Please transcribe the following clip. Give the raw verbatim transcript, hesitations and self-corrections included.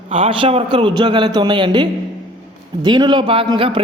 ASHA worker ఉద్యోగాలు అయితే ఉన్నాయండి. దీనిలో భాగంగా.